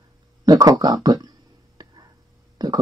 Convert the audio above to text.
នៅខុសការពិត។